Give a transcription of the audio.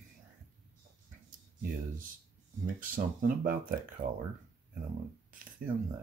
is mix something about that color, and I'm going to thin that.